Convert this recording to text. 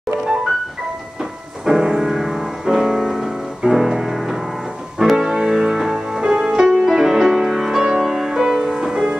(no speech)